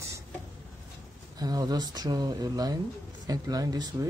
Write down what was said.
And I'll just draw a line, faint line this way.